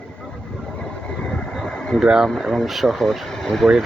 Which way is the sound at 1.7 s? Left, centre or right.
Centre.